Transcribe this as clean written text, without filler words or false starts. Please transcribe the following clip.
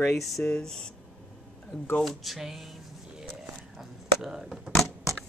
Braces, a gold chain. Yeah, I'm a thug.